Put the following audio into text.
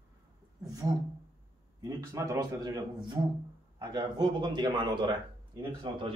Vous. این قسمت راست نوشته می‌شه vous. اگر vous بگم دیگه معنا داره. این قسمت.